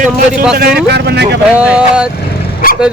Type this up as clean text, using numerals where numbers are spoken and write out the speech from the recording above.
कंबरीपासून. Carbon नाक्यापर्यंत.